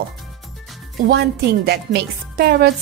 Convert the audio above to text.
One thing that makes parrots